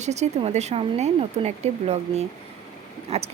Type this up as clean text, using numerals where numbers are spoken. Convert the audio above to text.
এসেছি তোমাদের সামনে নতুন একটি ব্লগ নিয়ে। আজকে।